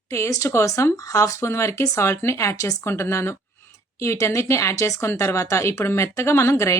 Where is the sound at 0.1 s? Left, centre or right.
Left.